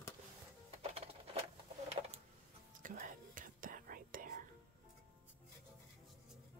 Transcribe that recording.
Let's go ahead and cut that right there.